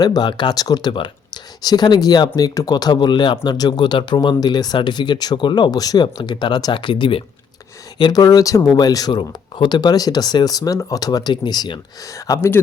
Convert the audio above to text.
বা কাজ করতে পারে। সেখানে গিয়ে আপনি একটু কথা বললে, আপনার যোগ্যতার প্রমাণ দিলে, সার্টিফিকেট শো করলে অবশ্যই আপনাকে তারা চাকরি দিবে। এরপর রয়েছে মোবাইল শোরুম, হতে পারে সেটা সেলসম্যান অথবা টেকনিশিয়ান। আপনি যদি